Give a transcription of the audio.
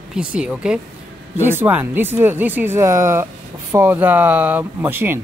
PC, okay? This one, this is for the machine.